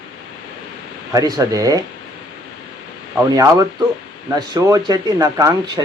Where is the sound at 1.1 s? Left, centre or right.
Centre.